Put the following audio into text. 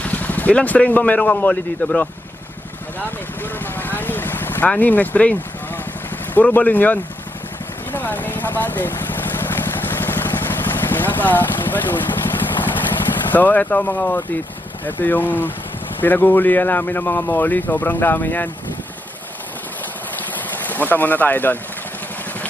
Ilang strain ba meron kang molly dito, bro? Madami, siguro mga 6. 6 na strain. Oo. Puro balon yon. Hindi naman, may haba din. May haba, may balon. So eto mga otit, ito yung pinaguhulihan namin ng mga molly. Sobrang dami niyan. Pumunta muna tayo doon.